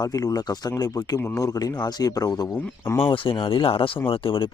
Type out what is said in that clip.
வாழ்வில் உள்ள கஷ்டங்களை போக்கி முன்னோர்களின் ஆசையை பெற உதவும். அமாவாசை நாளில் அரச மரத்தை.